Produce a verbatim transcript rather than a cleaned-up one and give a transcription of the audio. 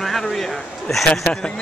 Know how to react.